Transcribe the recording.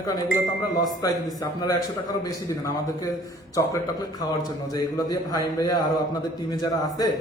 কারণ এগুলো তো আমরা লস প্রাইস দিচ্ছি, আপনারা 100 টাকারও বেশি দিলেন আমাদেরকে চকলেট টকলেট খাওয়ার জন্য, যে এগুলো দিয়ে ভাই ভাইয়া আরো আপনাদের টিমে যারা আছে।